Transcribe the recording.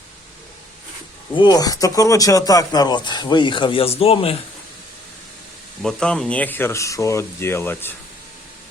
Во, то короче отак, народ. Виїхав я з дому, бо там нехер що делать.